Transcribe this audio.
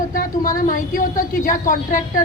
होता, तुम्हाला माहिती होतं की ज्या कॉन्ट्रॅक्टर.